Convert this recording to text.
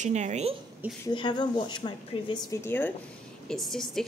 Dictionary. If you haven't watched my previous video, it's this.